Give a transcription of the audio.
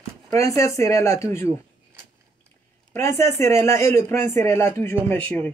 Princesse serait là toujours. Princesse serait là et le prince serait là toujours, mes chéris.